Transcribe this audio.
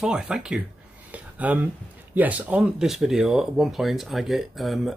Thank you. Yes, on this video, at one point I get